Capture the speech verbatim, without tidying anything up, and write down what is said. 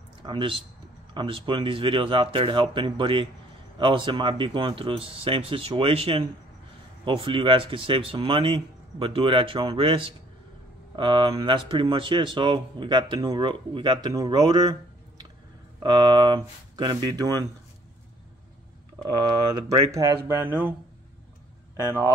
I'm just I'm just putting these videos out there to help anybody else that might be going through the same situation. Hopefully you guys can save some money, but do it at your own risk. Um, that's pretty much it. So we got the new ro we got the new rotor. Uh, gonna be doing uh, the brake pads brand new, and all.